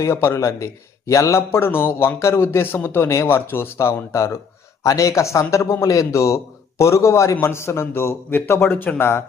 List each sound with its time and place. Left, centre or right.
0.0 s speech: left
4.8 s a man's voice: left